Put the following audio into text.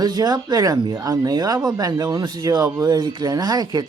Cevap veremiyor. Anlıyor ama ben de onun cevabı verdiklerine hareket.